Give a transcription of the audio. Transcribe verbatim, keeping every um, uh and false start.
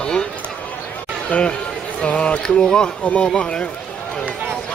네, 아, 규모가 어마어마하네요. 네.